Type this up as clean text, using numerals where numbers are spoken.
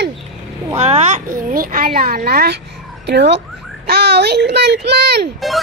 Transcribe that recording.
Wah, ini adalah truk towing teman-teman.